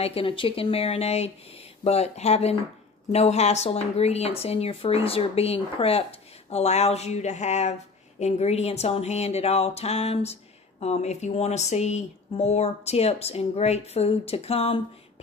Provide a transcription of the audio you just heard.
Making a chicken marinade, but having no hassle ingredients in your freezer being prepped allows you to have ingredients on hand at all times. If you want to see more tips and great food to come,